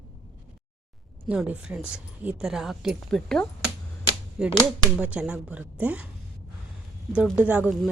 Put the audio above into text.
ನೋಡಿ ಫ್ರೆಂಡ್ಸ್, ಈ ಥರ ಹಾಕಿಟ್ಬಿಟ್ಟು ಇಡಿ, ತುಂಬ ಚೆನ್ನಾಗಿ ಬರುತ್ತೆ. ದೊಡ್ಡದಾಗೋದ್ಮೇಲೆ.